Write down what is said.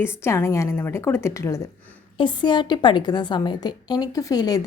ലിസ്റ്റാണ് ഞാനിന്നിവിടെ കൊടുത്തിട്ടുള്ളത്. SCERT പഠിക്കുന്ന സമയത്ത് എനിക്ക് ഫീൽ ചെയ്ത.